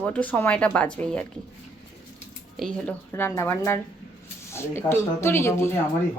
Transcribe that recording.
একটু সময়টা বাঁচবেই আর কি। এই হলো রান্না বান্নার একটু তরি। আমারই।